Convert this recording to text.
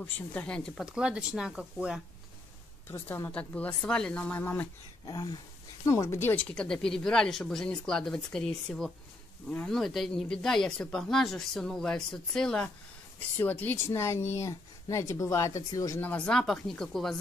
В общем-то, гляньте, подкладочное какое. Просто оно так было свалено у моей мамы. Ну, может быть, девочки когда перебирали, чтобы уже не складывать, скорее всего. Ну, это не беда, я все поглажу, все новое, все целое, все отлично. Они, знаете, бывает от слеженного запах, никакого.